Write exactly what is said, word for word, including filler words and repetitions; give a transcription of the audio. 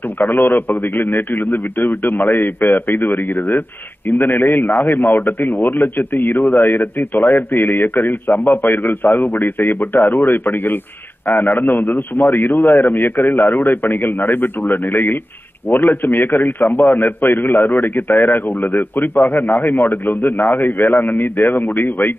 மற்றும் கடலோர பகுதிகளில் நேற்றிலிருந்து விட்டு விட்டு மழை பெய்து வருகிறது. இந்த நிலையில் நாகை மாவட்டத்தில் ஒரு லட்சத்தி இருபதாயிரத்தி தொள்ளாயிரத்தி ஏழு ஏக்கரில் சம்பா பயிர்கள் சாகுபடி செய்யப்பட்டு அறுவடை பணிகள் நடந்து வந்தது. சுமார் இருபதாயிரம் ஏக்கரில் அறுவடை பணிகள் நடைபெற்றுள்ள நிலையில் ஒரு லட்சம் ஏக்கரில் சம்பா நெற்பயிர்கள் அறுவடைக்கு தயாராக உள்ளது. குறிப்பாக நாகை மாவட்டத்தில் வந்து நாகை, வேளாங்கண்ணி, தேவங்குடி, வை